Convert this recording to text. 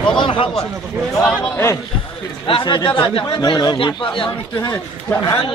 مرحبا. إيه. أحمد.